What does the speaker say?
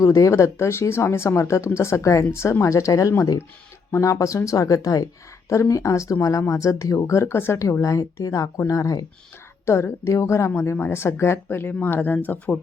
गुरुदेव दत्त, श्री स्वामी समर्थ. तुमचं सगळ्यांचं माझ्या चॅनलमध्ये मनापासून स्वागत आहे. तर मी आज तुम्हाला माझं देवघर कसं ठेवलं आहे ते दाखवणार आहे. तर देवघरामध्ये माझ्या सगळ्यात पहिले महाराजांचा फोटो.